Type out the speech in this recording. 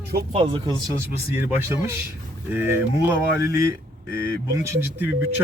Çok fazla kazı çalışması yeni başlamış. Muğla Valiliği bunun için ciddi bir bütçe